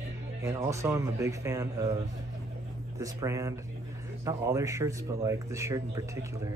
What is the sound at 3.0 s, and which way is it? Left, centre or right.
Speech, centre.